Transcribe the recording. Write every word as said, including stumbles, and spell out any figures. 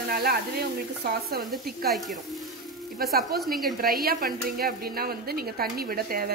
அதனால அதுவே உங்களுக்கு சாஸை வந்து திக்காக்கிரும். இப்போ சப்போஸ் நீங்கள் ட்ரையாக பண்ணுறீங்க அப்படின்னா வந்து நீங்கள் தண்ணி விட தேவை.